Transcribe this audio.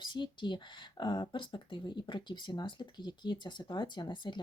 Всі ті перспективи і про ті всі наслідки, які ця ситуація несе для.